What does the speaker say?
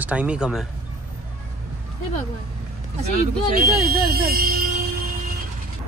Time ही कम है। हे भगवान, अच्छा, इधर इधर इधर इधर।